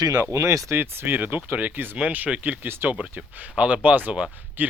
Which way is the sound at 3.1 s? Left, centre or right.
Centre.